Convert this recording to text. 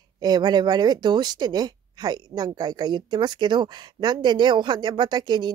我々どうしてね、はい、何回か言ってますけど、なんでね、お花畑に